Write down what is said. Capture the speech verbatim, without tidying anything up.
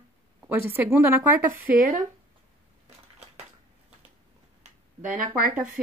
Hoje é segunda, na quarta-feira. Daí na quarta-feira.